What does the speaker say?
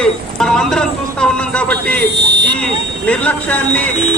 మనం అందరం చూస్తా ఉన్నాం. కాబట్టి ఈ నిర్లక్ష్యాన్ని